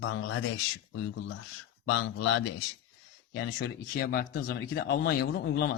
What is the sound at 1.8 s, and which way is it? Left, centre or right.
A man's voice, left.